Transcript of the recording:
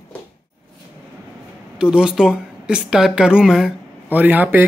तो दोस्तों इस टाइप का रूम है और यहाँ पे।